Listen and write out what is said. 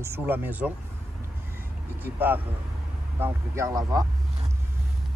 Sous la maison et qui part dans le regard là-bas.